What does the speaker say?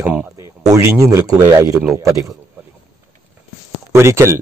ഒഴിഞ്ഞു നിൽക്കുകയായിരുന്നു പതിവ്. ഒരിക്കൽ